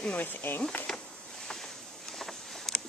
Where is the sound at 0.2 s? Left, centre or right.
Left.